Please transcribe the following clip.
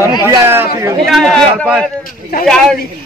मुखिया।